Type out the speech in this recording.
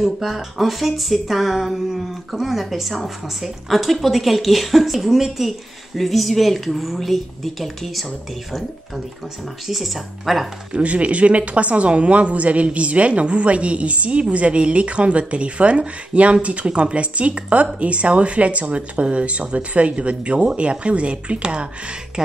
Ou pas. En fait, c'est un... Comment on appelle ça en français? Un truc pour décalquer. Vous mettez le visuel que vous voulez décalquer sur votre téléphone. Attendez, comment ça marche? Si, c'est ça. Voilà. Je vais mettre 300 ans, au moins vous avez le visuel. Donc vous voyez ici, vous avez l'écran de votre téléphone. Il y a un petit truc en plastique, hop, et ça reflète sur votre feuille de votre bureau. Et après, vous n'avez plus qu'à